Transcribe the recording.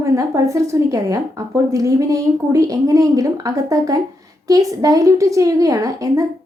എന്ന് പൾസർ സുനിക്കറിയാം. അപ്പോൾ ദിലീപിനെയും കൂടി എങ്ങനെയെങ്കിലും അകത്താക്കാൻ കേസ് ഡൈല്യൂട്ട് ചെയ്യുകയാണ് എന്ന.